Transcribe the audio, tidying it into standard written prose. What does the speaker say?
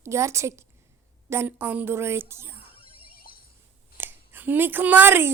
Gerçekten Android ya. Mick Mario.